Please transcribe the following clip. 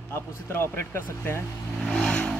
आप उसी तरह ऑपरेट कर सकते हैं।